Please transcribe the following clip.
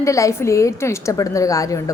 എന്റെ ലൈഫിൽ ഏറ്റവും ഇഷ്ടപ്പെടുന്നൊരു കാര്യമുണ്ട്.